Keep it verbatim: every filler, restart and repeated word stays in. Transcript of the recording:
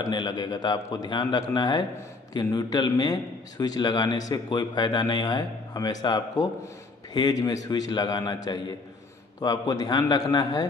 करने लगेगा। तो आपको ध्यान रखना है कि न्यूट्रल में स्विच लगाने से कोई फ़ायदा नहीं है, हमेशा आपको फेज में स्विच लगाना चाहिए। तो आपको ध्यान रखना है।